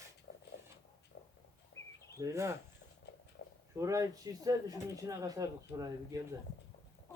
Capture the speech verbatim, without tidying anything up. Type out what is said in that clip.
Leyla. Şurayı çizseydi şunun içine katardık şurayı bir gel de.